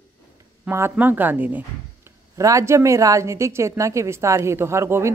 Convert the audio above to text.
महात्मा गांधी ने। राज्य में राजनीतिक चेतना के विस्तार हेतु हरगोविंद।